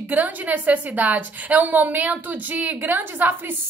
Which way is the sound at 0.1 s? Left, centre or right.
Right.